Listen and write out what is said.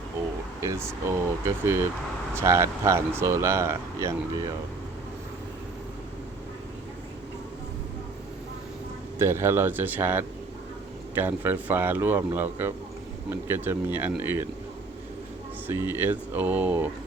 OSO ก็คือชาร์จผ่านโซล่าอย่างเดียว แต่ถ้าเราจะชาร์จ การไฟฟ้าร่วมเราก็ มันก็จะมีอันอื่น CSO.